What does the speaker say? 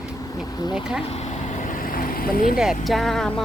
เนี่ยเห็นไหมคะ วันนี้แดดจ้ามา